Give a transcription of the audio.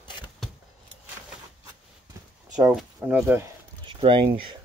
So another strange